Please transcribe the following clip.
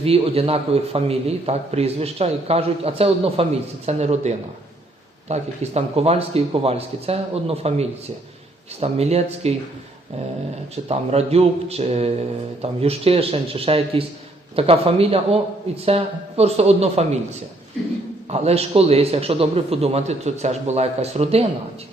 Дві однакових фамілії, так, прізвища, і кажуть, а це однофамільці, це не родина. Так, якісь там Ковальський і Ковальський, це однофамільці. Якийсь там Мілецький, чи там Радюк, чи там Ющишин, чи ще якісь така фамілія, о, і це просто однофамільці. Але ж колись, якщо добре подумати, то це ж була якась родина.